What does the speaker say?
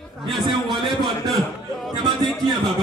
Bí ẹ ṣe ń wọlé bọ̀ náà, tẹ́ bá ti ń kíyàn bàbá.